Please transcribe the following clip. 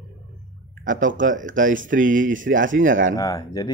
Atau ke istri aslinya kan? Nah, jadi